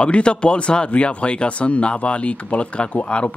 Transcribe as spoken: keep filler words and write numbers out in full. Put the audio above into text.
अभिनेता पल शाह रिहा भएका छन्। नाबालिग बलात्कारको आरोप।